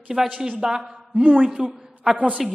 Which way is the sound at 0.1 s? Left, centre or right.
Centre.